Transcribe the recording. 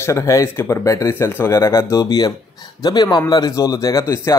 है इसके ऊपर बैटरी सेल्स वगैरह का जो भी है, जब ये मामला रिजोल्व हो जाएगा तो इससे।